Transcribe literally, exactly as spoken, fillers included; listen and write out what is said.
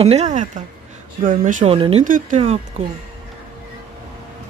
सोने आया था, घर में सोने नहीं देते आपको।